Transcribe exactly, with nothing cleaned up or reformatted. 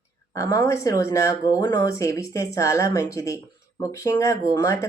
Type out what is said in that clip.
అమావాస్య రోజున గోవును సేవిస్తే చాలా మంచిది. ముఖ్యంగా గోమాత.